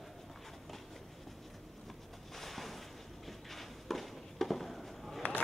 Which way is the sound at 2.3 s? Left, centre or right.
Centre.